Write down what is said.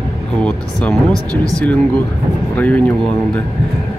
Вот сам мост через Селенгу в районе Улан-Удэ.